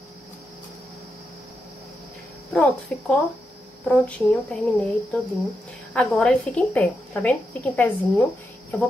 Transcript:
Pronto, ficou prontinho, terminei todinho. Agora ele fica em pé, tá vendo? Fica em pezinho. Eu vou